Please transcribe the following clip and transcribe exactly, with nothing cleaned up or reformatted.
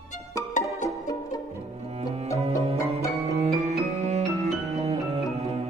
(no speech)